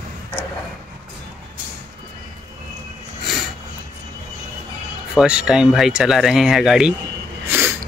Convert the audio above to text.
First time भाई चला रहे हैं गाड़ी।